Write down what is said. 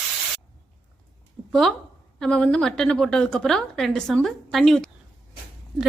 இப்போது நம்ம வந்து மட்டனை போட்டதுக்கப்புறம் 2 சம்பு தண்ணி ஊற்றி.